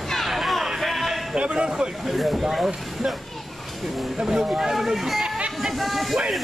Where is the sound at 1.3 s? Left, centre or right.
Right.